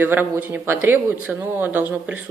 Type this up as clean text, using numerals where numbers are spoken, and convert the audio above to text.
В работе не потребуется, но должно присутствовать.